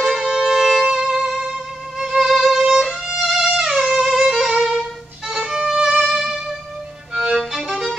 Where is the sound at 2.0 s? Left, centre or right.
Centre.